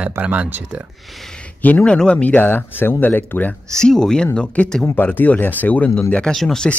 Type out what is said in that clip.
Manchester. Y en una nueva mirada, segunda lectura, sigo viendo que este es un partido, les aseguro, en donde acá yo no sé si